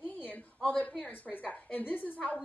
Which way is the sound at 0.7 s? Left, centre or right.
Centre.